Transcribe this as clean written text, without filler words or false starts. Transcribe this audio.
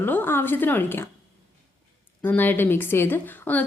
ആവശ്യത്തിന് ഒഴിക്കാം. നന്നായിട്ട് മിക്സ് ചെയ്ത് ഒന്ന്